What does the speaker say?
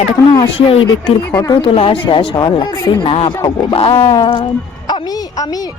এতক্ষণ আসিয়া এই ব্যক্তির ফটো তোলা শেষ হওয়ার লাগছে না, ভগবান। আমি।